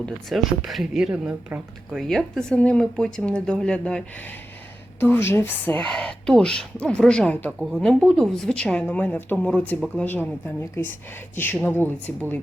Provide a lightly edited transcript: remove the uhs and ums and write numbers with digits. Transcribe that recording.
Це вже перевіреною практикою. Як ти за ними потім не доглядай, то вже все. Тож, ну, врожаю такого не буду. Звичайно, у мене в тому році баклажани там якісь, ті, що на вулиці були.